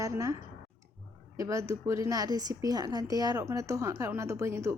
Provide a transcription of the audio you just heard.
ᱮᱱᱟ᱾ ᱮᱵᱟᱨ ᱫᱩᱯᱩᱨ ᱨᱮᱱᱟᱜ ᱨᱮᱥᱤᱯᱤ ᱦᱟᱸᱜ ᱠᱷᱟᱱ ᱛᱮᱭᱟᱨᱚᱜ ᱠᱟᱱᱟ, ᱛᱚ ᱦᱟᱸᱜ ᱠᱷᱟᱱ ᱚᱱᱟ ᱫᱚ ᱵᱟᱹᱧ ᱩᱫᱩᱜ᱾